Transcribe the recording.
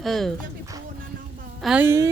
เออ เรียกพี่ปูนะน้องบอย เอ้ย